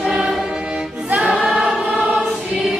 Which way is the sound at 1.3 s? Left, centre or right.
Centre.